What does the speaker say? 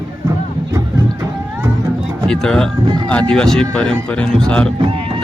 इथं आदिवासी परंपरेनुसार.